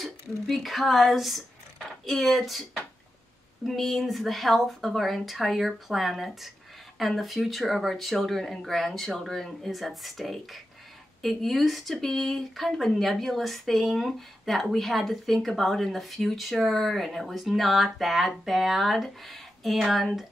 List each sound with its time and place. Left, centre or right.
0.0 s speech: centre
3.6 s speech: centre